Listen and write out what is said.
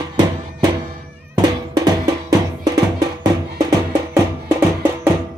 (no speech)